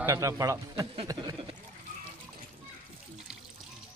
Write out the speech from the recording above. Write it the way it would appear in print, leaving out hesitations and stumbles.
ᱠᱟᱴᱟ ᱯᱟᱲᱟᱜ᱾